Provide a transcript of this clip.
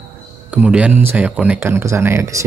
Kemudian saya konekkan ke sana ya guys.